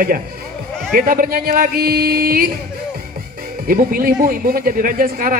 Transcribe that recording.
Raja. Kita bernyanyi lagi. Ibu pilih Bu, ibu menjadi raja sekarang.